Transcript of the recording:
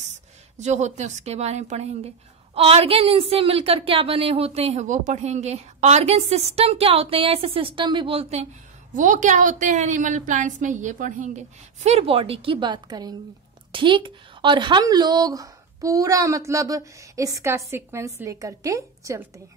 जो होते हैं उसके बारे में पढ़ेंगे। ऑर्गन इनसे मिलकर क्या बने होते हैं वो पढ़ेंगे। ऑर्गन सिस्टम क्या होते हैं या इसे सिस्टम भी बोलते हैं, वो क्या होते हैं एनिमल प्लांट्स में, ये पढ़ेंगे। फिर बॉडी की बात करेंगे, ठीक। और हम लोग पूरा मतलब इसका सीक्वेंस लेकर के चलते हैं।